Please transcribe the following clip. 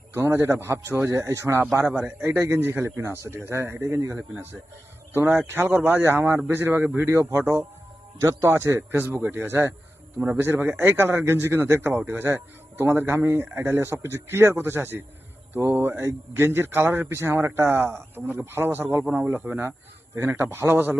তোমরা যেটা ভাবছো যে এই ছোঁড়া বারে বারে এইটাই গেঞ্জি খালি পিনাচ্ছে, ঠিক আছে, এইটাই গেঞ্জি খালি পিনাচ্ছে। তোমরা খেয়াল করবা যে আমার বেশিরভাগ ভিডিও ফটো যত আছে ফেসবুকে, ঠিক আছে, তোমরা বেশিরভাগ এই কালারের গেঞ্জি কিন্তু দেখতে পাও, ঠিক আছে। তোমাদেরকে আমি এটা নিয়ে সব কিছু ক্লিয়ার করতে চাইছি। তো এই গেঞ্জির কালারের পিছিয়ে আমার একটা তোমাদেরকে ভালোবাসার গল্প না বললে হবে না, এখানে একটা ভালোবাসা।